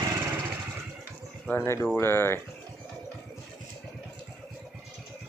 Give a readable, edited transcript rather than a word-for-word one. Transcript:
เพื่อนให้ดูเลย